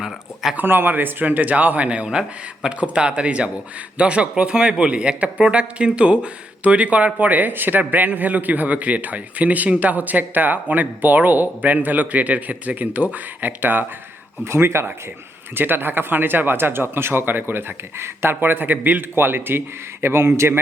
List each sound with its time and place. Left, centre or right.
0.5 s speech: right
14.4 s speech: right
15.5 s speech: right
19.1 s speech: right